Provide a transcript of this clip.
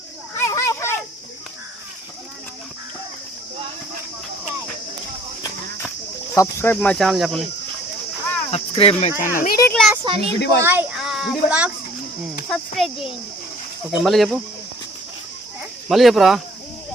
Hi hi hi. Subscribe my channel చెప్పండి. Subscribe my channel. Middle class Anil boy vlogs subscribe చేయండి. Okay, మళ్ళీ చెప్పు, మళ్ళీ చెప్పురా.